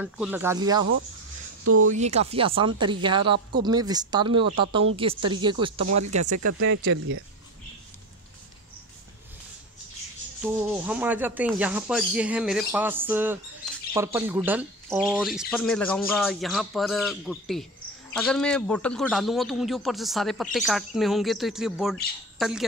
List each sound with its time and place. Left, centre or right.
0.0 s speech: centre
1.6 s speech: right
1.9 s speech: right
5.9 s speech: right
10.4 s speech: centre